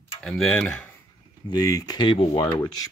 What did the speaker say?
And then the cable wire, which